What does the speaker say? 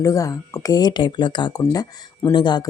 ఒకే టైప్లో కాకుండా మునగాకు.